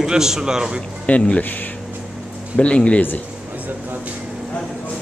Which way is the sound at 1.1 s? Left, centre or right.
Left.